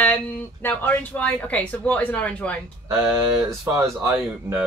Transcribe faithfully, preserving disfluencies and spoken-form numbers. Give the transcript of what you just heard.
Um, now, orange wine. Okay, so what is an orange wine? Uh, as far as I know,